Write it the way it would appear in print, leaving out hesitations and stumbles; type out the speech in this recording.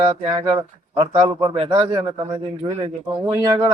ત્યાં આગળ હડતાલ ઉપર બેઠા છે અને તમે જઈને જોઈ લેજો. તો હું અહીંયા આગળ.